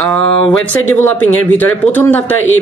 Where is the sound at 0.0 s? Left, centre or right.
Centre.